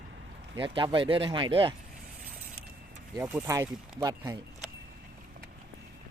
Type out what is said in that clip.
เดี๋ยวจับไว้เด้อในห้อยเด้อ เดี๋ยวผู้ไทยสิวัดให้